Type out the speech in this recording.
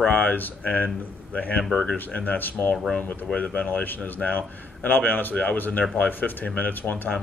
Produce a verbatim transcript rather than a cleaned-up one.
Fries and the hamburgers in that small room with the way the ventilation is now. And I'll be honest with you, I was in there probably fifteen minutes one time.